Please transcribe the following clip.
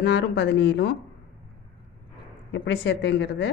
16 17 எப்படி சேர்த்தேங்கிறத.